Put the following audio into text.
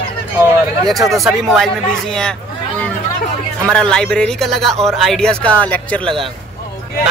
और देख सकते हो सभी मोबाइल में बिजी हैं। हमारा लाइब्रेरी का लगा और आइडियाज़ का लेक्चर लगा।